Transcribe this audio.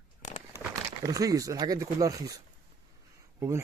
رخيص، الحاجات دي كلها رخيصة.